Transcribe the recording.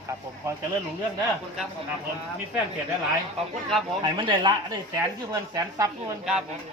ครับผมขอเจริญรุ่งเรื่องเด้อ ขอบคุณครับ ครับผมมีแฟนเพจได้หลาย ขอบคุณครับผม ให้มันได้ละได้แสนคือเพิ่นแสน sub คือเพิ่น ครับผม